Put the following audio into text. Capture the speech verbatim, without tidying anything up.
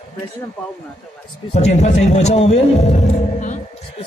Pathian pha chei bo chang win.